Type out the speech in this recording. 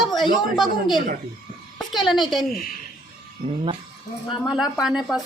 येऊन बघून गेले, काहीच केलं नाही त्यांनी. आम्हाला पाण्यापासून.